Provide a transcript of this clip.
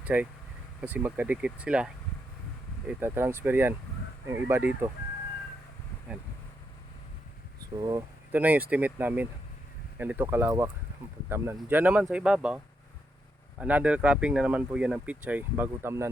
Pechay kasi magkadikit sila. Ita-transfer yan yung iba dito. Yan. So ito na yung estimate namin. Ganito kalawak ang pagtamnan. Diyan naman sa ibabaw, another cropping na naman po yan ng pichay bago tamnan.